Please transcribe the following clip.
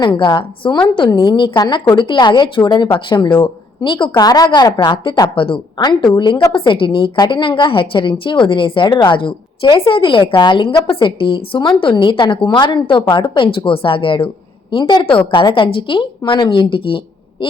సుమంతుణ్ణి నీ కన్న కొడుకులాగే చూడని పక్షంలో నీకు కారాగార ప్రాప్తి తప్పదు అంటూ లింగప్పశెట్టిని కఠినంగా హెచ్చరించి వదిలేశాడు రాజు. చేసేది లేక లింగప్పశెట్టి సుమంతుణ్ణి తన కుమారునితో పాటు పెంచుకోసాగాడు. ఇంతటితో కథ కంచికి, మనం ఇంటికి.